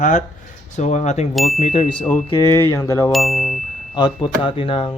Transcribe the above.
Lahat. So, ang ating voltmeter is okay. Yung dalawang output natin ng